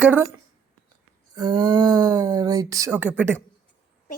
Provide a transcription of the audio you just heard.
ఇక్కడ right, okay పెట్టే.